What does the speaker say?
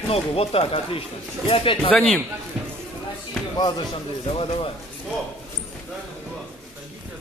Ногу, вот так, отлично. И опять за ним. Падаешь, Андрей, давай, давай.